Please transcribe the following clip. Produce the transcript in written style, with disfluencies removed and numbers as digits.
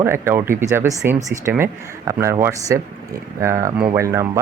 একটা ওটিপি যাবে সেম সিস্টেমে আপনার WhatsApp mobile number.